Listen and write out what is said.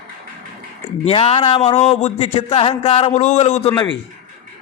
జ్ఞాన మనోబుద్ధి చిత్తహంకారములు కలుగుతున్నవి.